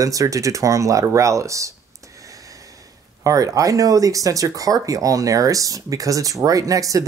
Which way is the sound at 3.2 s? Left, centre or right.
Right.